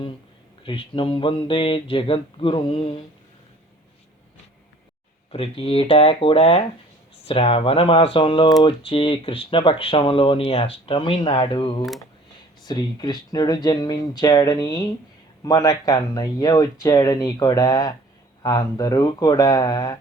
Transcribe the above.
కృష్ణం వందే జగద్గురుం. ప్రతి ఏటా కూడా శ్రావణ మాసంలో వచ్చే కృష్ణపక్షంలోని అష్టమి నాడు శ్రీకృష్ణుడు జన్మించాడని, మన కన్నయ్య వచ్చాడని కూడా అందరూ కూడా.